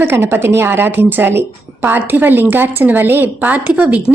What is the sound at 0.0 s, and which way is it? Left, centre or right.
A woman's voice, right.